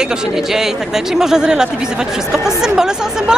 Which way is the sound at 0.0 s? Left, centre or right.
Centre.